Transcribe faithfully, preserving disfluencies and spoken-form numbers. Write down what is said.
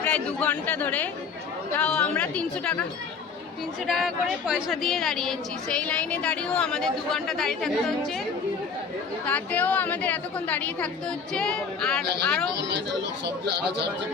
প্রায় দু ঘন্টা ধরে, তাও আমরা তিনশো টাকা তিনশো টাকা করে পয়সা দিয়ে দাঁড়িয়েছি। সেই লাইনে দাঁড়িয়েও আমাদের দু ঘন্টা দাঁড়িয়ে থাকতে হচ্ছে, তাতেও আমাদের এতক্ষণ দাঁড়িয়ে থাকতে হচ্ছে। আর আরও।